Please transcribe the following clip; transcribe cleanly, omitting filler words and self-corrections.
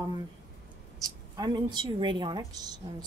I'm into radionics and